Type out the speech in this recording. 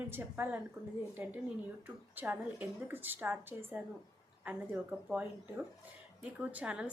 నేను చెప్పాలనుకున్నది ఏంటంటే, నేను యూట్యూబ్ ఛానల్ ఎందుకు స్టార్ట్ చేశాను అన్నది ఒక పాయింట్. నీకు ఛానల్.